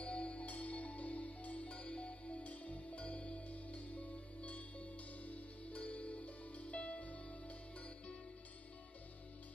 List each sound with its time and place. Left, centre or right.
0.0 s music: left